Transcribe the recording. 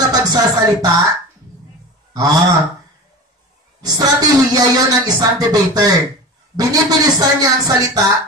Pagsasalita? Estratehiya yon ng isang debater. Binibilisan niya ang salita.